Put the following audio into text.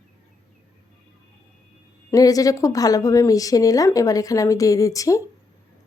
নেড়ে চেড়ে খুব ভালোভাবে মিশিয়ে নিলাম। এবার এখানে আমি দিয়ে দিচ্ছি